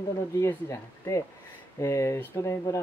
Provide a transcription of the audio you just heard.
ドの DS じゃなくて、シトレンブラン。